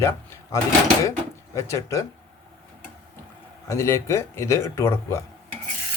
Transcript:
അതിലേക്ക് വെച്ചിട്ട് അതിലേക്ക് ഇത് ഇട്ട് കൊടുക്കുക.